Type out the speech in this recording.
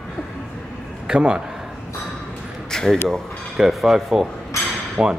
Come on. There you go. Okay, 5 full. 1.